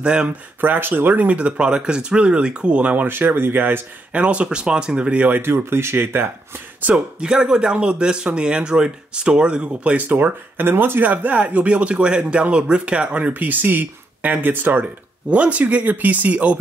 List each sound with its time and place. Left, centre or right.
0.0 s speech: centre
0.6 s speech: right
4.1 s speech: right
5.4 s speech: right
7.2 s speech: centre
10.0 s speech: right
13.3 s speech: right
15.2 s speech: right